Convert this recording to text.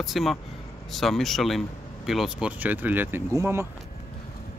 Sa Michelin Pilot Sport 4 ljetnim gumama.